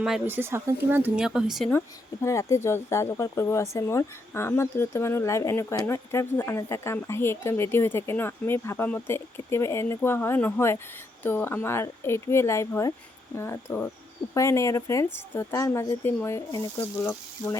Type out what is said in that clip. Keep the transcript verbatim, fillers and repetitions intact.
মায়ে ৰুইছে, চাওকচোন কিমান ধুনীয়াকৈ হৈছে ন। ইফালে ৰাতি যা যোগাৰ কৰিব আছে মোৰ। আমাৰ তিৰোতা মানুহ লাইফ এনেকুৱাই ন, এটাৰ পিছত আন এটা কাম আহি একদম ৰেডি হৈ থাকে ন। আমি ভবা মতে কেতিয়াবা এনেকুৱা হয় নহয়, তো আমাৰ এইটোৱে লাইফ হয়, তো উপায় নাই আৰু ফ্ৰেণ্ডছ। তো তাৰ মাজতে মই এনেকৈ ব্লগ বনাই।